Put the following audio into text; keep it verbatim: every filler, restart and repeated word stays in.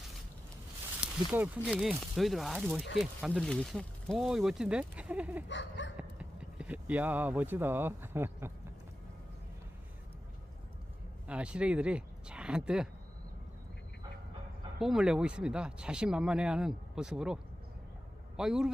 늦가을 풍경이 너희들 아주 멋있게 만들어주고 있어. 오, 이거 멋진데? 이야, 멋지다. 아, 시래기들이 잔뜩 뽐을 내고 있습니다. 자신만만해하는 모습으로. 아, 이거.